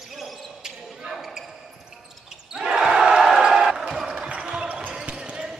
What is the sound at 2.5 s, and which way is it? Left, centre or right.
Basketball bounce, centre.